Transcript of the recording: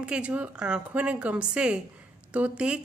કે જો આંખોને ગમશે તો તે.